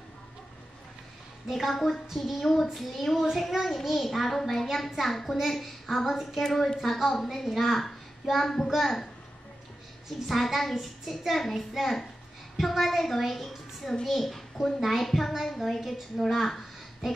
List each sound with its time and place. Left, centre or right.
1.5 s a woman's voice: centre
6.4 s a woman's voice: centre